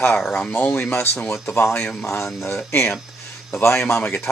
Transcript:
I'm only messing with the volume on the amp. The volume on my guitar.